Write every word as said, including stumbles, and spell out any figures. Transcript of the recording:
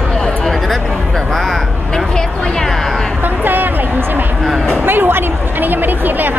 เผื่อจะได้เป็นแบบว่า เป็นเคสตัวอย่างอะ ต้องแจ้งอะไรอย่างนี้ใช่ไหม ไม่รู้อันนี้อันนี้ยังไม่ได้คิดเลยค่ะ